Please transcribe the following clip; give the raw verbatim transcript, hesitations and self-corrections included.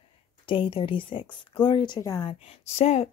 Day thirty-six. Glory to God. So